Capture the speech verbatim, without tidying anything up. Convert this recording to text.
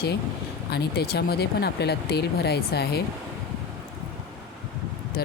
आणि त्याच्यामध्ये पण आपल्याला तेल भरायचं आहे. तर.